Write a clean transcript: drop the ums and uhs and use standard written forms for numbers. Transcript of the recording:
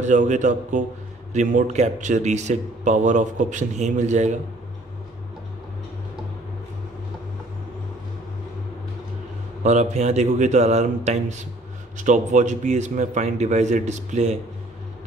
जाओगे तो आपको remote capture, reset, power off का ऑप्शन ही मिल जाएगा। और आप यहाँ देखोगे तो alarm times, stop watch भी इसमें, फाइंड डिवाइस है, डिस्प्ले है।